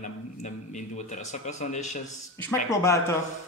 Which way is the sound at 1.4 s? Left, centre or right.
Left.